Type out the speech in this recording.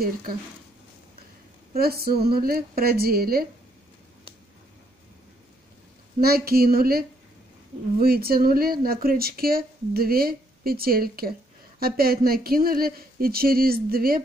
Петелька. Просунули, продели, накинули, вытянули на крючке 2 петельки. Опять накинули и через 2.